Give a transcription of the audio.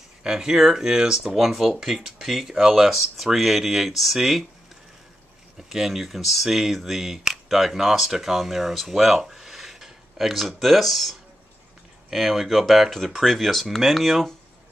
And here is the 1 volt peak to peak LS388C. Again, you can see the diagnostic on there as well. Exit this, and we go back to the previous menu.